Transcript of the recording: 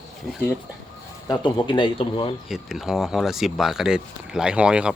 มันจืด เราต้มหัวกินได้อยู่ต้มหัวมัน เฮ็ดเป็นห่อห่อละ10 บาทก็ได้หลายห่ออยู่ครับ